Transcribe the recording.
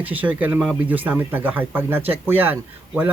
Nag-share ka ng mga videos namin, nag-heart. Pag na-check ko yan, wala.